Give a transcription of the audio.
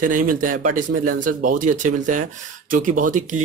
नहीं मिलते हैं, बट इसमें लेंसेज बहुत ही अच्छे मिलते हैं जो कि बहुत ही क्लियर।